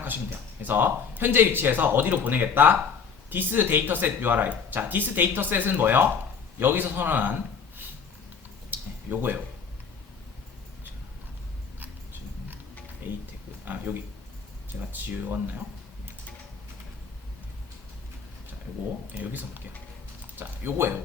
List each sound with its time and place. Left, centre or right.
0.6 s speech: right
8.7 s a sound: right
13.7 s speech: right
19.2 s speech: right
20.7 s speech: right